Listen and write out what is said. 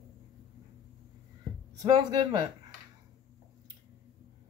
Smells good, but